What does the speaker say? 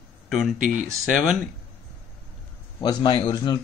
27 was my original.